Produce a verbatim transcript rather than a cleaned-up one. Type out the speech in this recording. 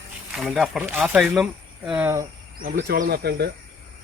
നമ്മളുടെ അപ്പുറ ആ സൈഡിലും നമ്മൾ ചോളം നട്ടിട്ടുണ്ട്.